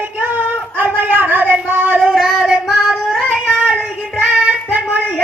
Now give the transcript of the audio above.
அருமையான தென் மதுரை, தென் மதுரை ஆளுகின்ற தென்மொழி.